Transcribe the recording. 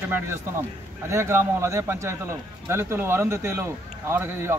Demand చేస్తున్నాం. అదే గ్రామంలో, అదే పంచాయతీలో దళితులు, అరుంధతీలు.